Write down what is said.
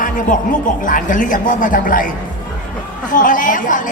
เนี่ยบอกลูกบอกหลานกันหรือยังว่ามาทำอะไร ขอแล้วขอ